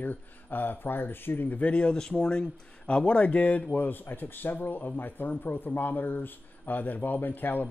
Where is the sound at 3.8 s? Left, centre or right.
Left.